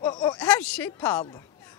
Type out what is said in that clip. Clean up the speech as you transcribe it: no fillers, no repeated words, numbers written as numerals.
Her şey pahalı.